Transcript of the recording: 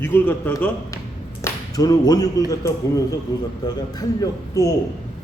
이걸 갖다가 저는 원육을 갖다 보면서 그걸 갖다가 탄력도.